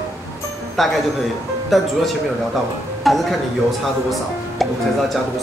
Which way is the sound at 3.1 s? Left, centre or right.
Centre.